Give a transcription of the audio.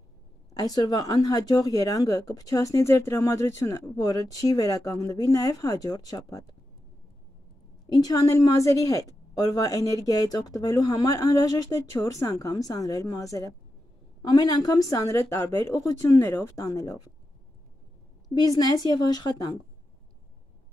Այսօրվա անհաջող երանգը կփչացնի ձեր տրամադրությունը, որը չի վերականգնվի նաև հաջորդ շաբաթ։ Ինչ անել մազերի հետ։ Օրվա էներգիայից օգտվելու համար անհրաժեշտ է 4 անգամ սանրել մազերը։ Ամեն անգամ սանրը տարբեր ուղղություններով տանելով։ Բիզնես և աշխատանք։